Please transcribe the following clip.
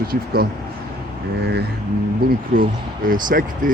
Przeciwko bunkru sekty.